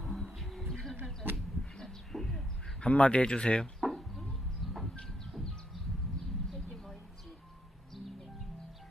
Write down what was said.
한마디 해주세요.